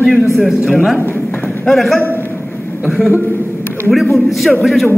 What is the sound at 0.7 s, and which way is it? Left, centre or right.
A man's voice, centre.